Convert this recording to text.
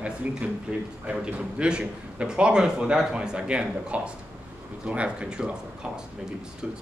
That's incomplete aortic compensation. The problem for that one is, again, the cost. You don't have control of the cost. Maybe it's too